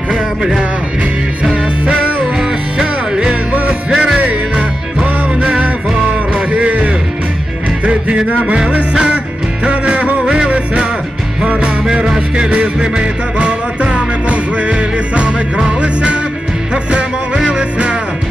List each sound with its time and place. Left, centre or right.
0.1 s music: centre
1.4 s music: right
4.2 s music: right
8.9 s music: right
9.7 s music: right
11.9 s music: centre
17.4 s music: right